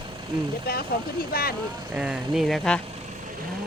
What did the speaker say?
เดี๋ยวไปเอาของขึ้นที่บ้านอีก นี่นะคะ